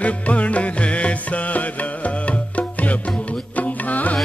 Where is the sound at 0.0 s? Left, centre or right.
Left.